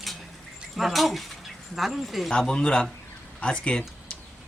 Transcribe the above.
দেখো দারুণ টেস্ট। তা বন্ধুরা, আজকে।